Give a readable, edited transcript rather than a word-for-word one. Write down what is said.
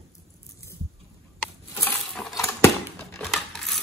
(no speech)